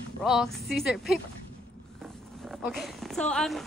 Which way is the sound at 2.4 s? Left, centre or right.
Centre.